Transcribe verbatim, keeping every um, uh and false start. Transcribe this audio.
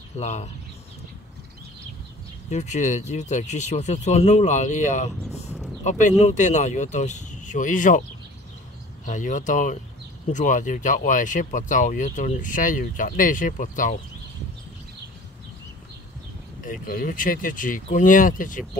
Là有这有的只学是做弄哪里啊？我被弄的呢，有到学一肉，啊，有到抓就叫外些不走，有到山又叫那些不走，那个有车的几个呢，这是。